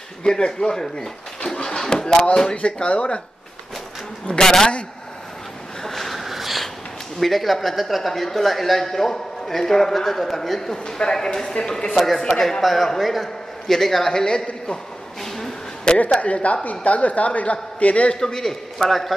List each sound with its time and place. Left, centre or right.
0.2 s a man's voice: centre
1.4 s a sound: centre
2.5 s speech: left
4.3 s a man's voice: centre
5.9 s a sound: centre
7.2 s a man's voice: centre
11.9 s a man's voice: centre; by 14.8 s left
15.3 s a sound: centre
15.9 s a man's voice: left
18.2 s a man's voice: centre